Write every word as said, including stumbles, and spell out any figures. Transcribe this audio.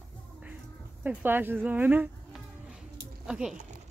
The flash is on. Okay.